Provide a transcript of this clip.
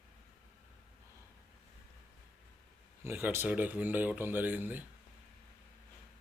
మీకు అటు సైడ్ ఒక విండో ఇవ్వటం జరిగింది.